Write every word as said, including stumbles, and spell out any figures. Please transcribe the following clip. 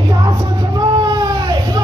Taas ang kamay!